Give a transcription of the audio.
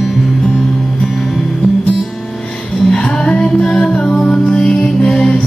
And hide my loneliness.